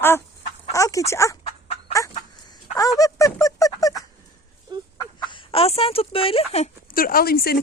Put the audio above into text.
Al. Al keçi al. Al. Al bak bak bak bak bak. Al sen tut böyle. Heh, dur alayım seni.